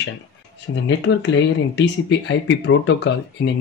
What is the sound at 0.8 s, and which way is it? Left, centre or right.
Speech, left.